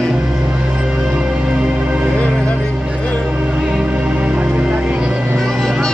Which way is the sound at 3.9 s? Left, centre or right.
Right.